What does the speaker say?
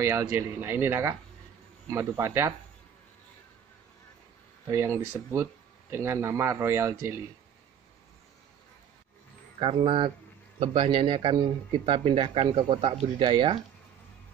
Royal jelly. Nah, ini Kak, madu padat atau yang disebut dengan nama royal jelly. Karena lebahnya ini akan kita pindahkan ke kotak budidaya.